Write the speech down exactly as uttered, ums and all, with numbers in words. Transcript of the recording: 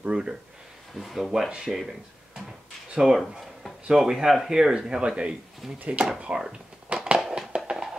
Brooder, is the wet shavings. So what, so what we have here is we have like a, let me take it apart.